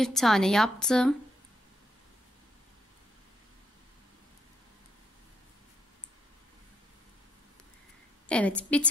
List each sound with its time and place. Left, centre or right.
0.0 s a woman's voice: centre
8.3 s a woman's voice: centre